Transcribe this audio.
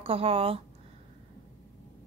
Alcohol.